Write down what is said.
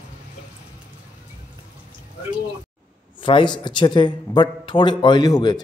Fries अच्छे थे but थोड़े ऑयली हो गए थे।